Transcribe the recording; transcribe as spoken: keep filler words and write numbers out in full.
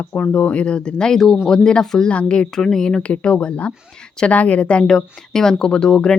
ಹಾಕ್ಕೊಂಡು ಇರೋದ್ರಿಂದ ಇದು ಒಂದಿನ ಫುಲ್ ಹಾಗೆ ಇಟ್ಟರು ಏನು ಕೆಟ್ಟೋಗಲ್ಲ, ಚೆನ್ನಾಗಿರುತ್ತೆ. ಆ್ಯಂಡ್ ನೀವು ಅನ್ಕೋಬೋದು ಒಗ್ಗರಣೆ.